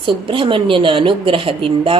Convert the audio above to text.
ಸುಬ್ರಹ್ಮಣ್ಯನ ಅನುಗ್ರಹದಿಂದ.